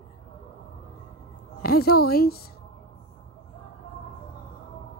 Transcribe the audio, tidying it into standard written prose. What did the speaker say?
As always.